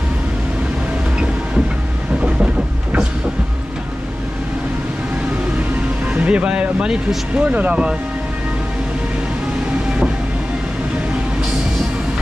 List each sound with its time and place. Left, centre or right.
2.2 s vehicle: centre
6.2 s speech: centre